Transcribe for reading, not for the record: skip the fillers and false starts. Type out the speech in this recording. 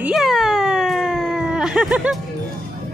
Yeah!